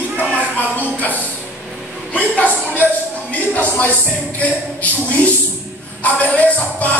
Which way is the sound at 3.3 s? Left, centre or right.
Left.